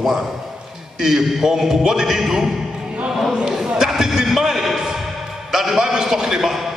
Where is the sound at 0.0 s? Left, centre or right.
Centre.